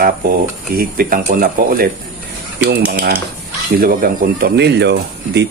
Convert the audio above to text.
Po, hihigpitan ko na po ulit yung mga niluwagang kong tornilyo dito.